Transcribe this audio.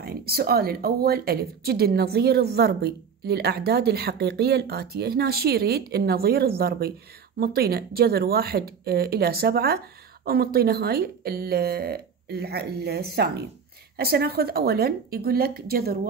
يعني السؤال الأول ألف، جد النظير الضربي للأعداد الحقيقية الآتية. هنا شي يريد النظير الضربي؟ مطينا جذر 1 إلى 7 ومطينا هاي الثانية. هسه ناخذ أولا يقول لك جذر.